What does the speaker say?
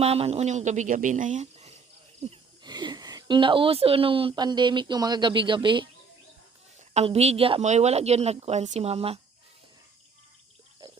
Mama noon yung gabi-gabi na yan. Yung nauso nung pandemic yung mga gabi-gabi. Ang biga mo, ay wala gyud nagkuan si mama.